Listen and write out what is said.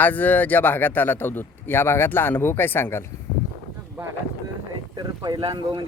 आज ज्या भागात आला अवधूत, या भागातला अनुभव काय सांगाल? भागात एकतर पहिला अनुभव म्हणजे.